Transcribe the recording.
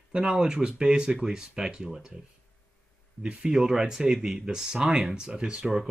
The knowledge was basically speculative. The field, or I'd say the science of historical